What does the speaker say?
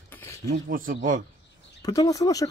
Nu pot să bag. Păi da, lasă-l așa.